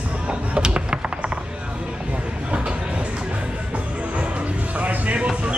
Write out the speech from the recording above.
All right, table.